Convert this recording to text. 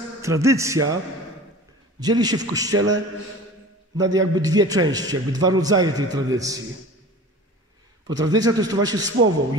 Tradycja dzieli się w Kościele na jakby dwie części, jakby dwa rodzaje tej tradycji. Bo tradycja to jest to właśnie słowo.